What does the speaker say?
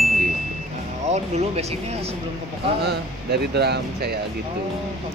gitu. Oh, dulu basicnya sebelum ke vokal? Dari drum saya gitu. Oh.